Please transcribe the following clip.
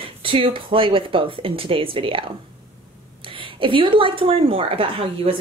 to play with both in today's video. If you would like to learn more about how you as